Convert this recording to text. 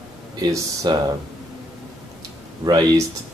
is raised.